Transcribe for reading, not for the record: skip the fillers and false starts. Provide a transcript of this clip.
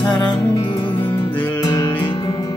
사랑도 흔들리고.